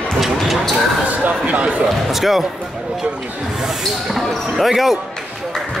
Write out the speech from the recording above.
Let's go. There you go.